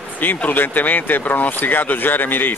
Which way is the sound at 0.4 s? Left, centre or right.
Left.